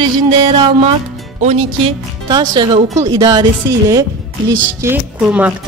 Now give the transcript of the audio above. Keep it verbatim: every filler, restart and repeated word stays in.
Sürecinde yer almak. On iki. Taşra ve okul idaresi ile ilişki kurmaktır.